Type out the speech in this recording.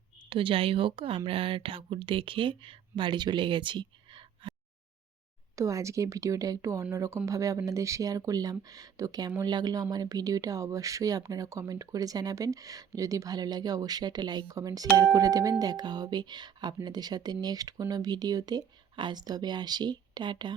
তো যাই হোক, আমরা ঠাকুর দেখে বাড়ি চলে গেছি। তো আজকে ভিডিওটা একটু অন্যরকমভাবে আপনাদের শেয়ার করলাম। তো কেমন লাগলো আমার ভিডিওটা অবশ্যই আপনারা কমেন্ট করে জানাবেন। যদি ভালো লাগে অবশ্যই একটা like, comment, share করে দেবেন। দেখা হবে আপনাদের সাথে নেক্সট কোনো ভিডিওতে। আজ তবে আসি, টাটা।